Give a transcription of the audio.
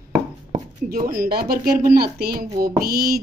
जो अंडा बर्गर बनाते हैं वो भी।